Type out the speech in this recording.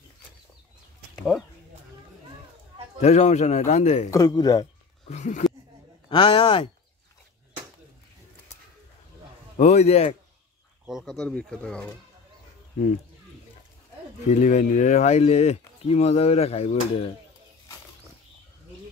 সমস্যা নাই, টান দে। কুরকুরা। আয় আয়, ওই দেখ, কলকাতার বিখ্যাত খাবার। ফিলিপাইনি রে ভাইলে কি মজা করে খাইবো এটা।